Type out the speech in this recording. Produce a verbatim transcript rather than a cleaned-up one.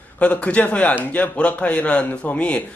그래서 그제서야 안 게 보라카이라는 섬이.